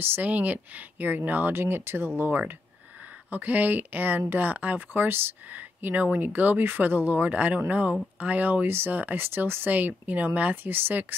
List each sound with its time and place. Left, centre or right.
0.2 s speech: right
1.5 s speech: right